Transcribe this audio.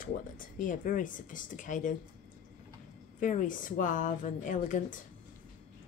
Toilet. Yeah, very sophisticated, very suave and elegant.